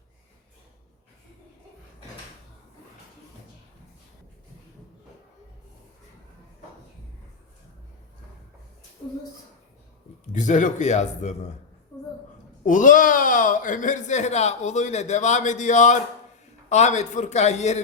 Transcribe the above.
Ulus. Güzel oku yazdığını. Ulu. Ulu! Ömür Zehra Ulu ile devam ediyor. Ahmet Furkan yeri.